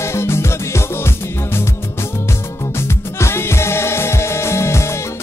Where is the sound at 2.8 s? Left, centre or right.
Left.